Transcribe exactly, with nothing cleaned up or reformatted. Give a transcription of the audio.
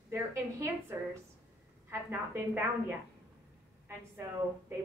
Their enhancers have not been bound yet. And so they